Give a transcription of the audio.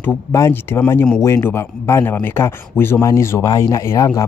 Bangi tebamanyi muwendo baana bameka Weasel Manizo baalina era nga.